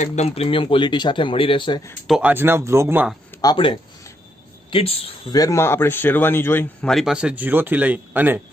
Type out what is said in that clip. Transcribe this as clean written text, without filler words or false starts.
એકદમ premium quality સાથે મળી રહેશે. તો આજના વ્લોગમાં આપણે કિડ્સ વેરમાં આપણે શેરવાની જોઈ. મારી પાસે 0થી લઈ અને